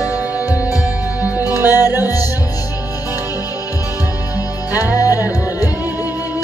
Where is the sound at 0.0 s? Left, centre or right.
Centre.